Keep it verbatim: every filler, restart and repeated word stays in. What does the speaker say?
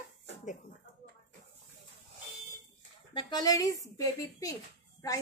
দেখুন, the color is baby pink.